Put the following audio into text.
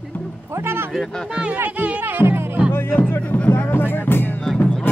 फोटोमा।